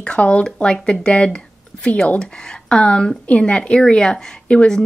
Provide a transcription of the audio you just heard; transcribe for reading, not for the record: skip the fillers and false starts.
Called like the dead field in that area. It was.